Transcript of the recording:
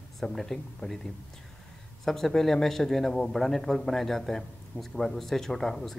Subnetting पढ़ी थी। सबसे पहले हमेशा जो है ना वो बड़ा नेटवर्क बनाया जाता है, उसके बाद उससे छोटा, उसके।